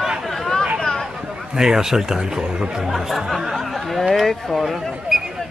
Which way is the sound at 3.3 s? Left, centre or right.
Centre.